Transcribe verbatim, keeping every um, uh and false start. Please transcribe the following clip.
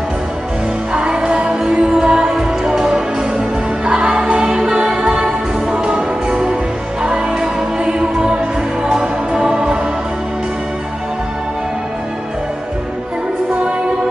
I love you, I adore you, I lay my life before you. I only want you, want more. And finally.